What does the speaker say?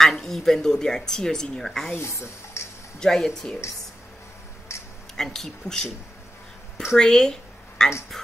And even though there are tears in your eyes, dry your tears and keep pushing. Pray and